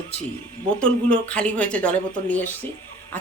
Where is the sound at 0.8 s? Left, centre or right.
Centre.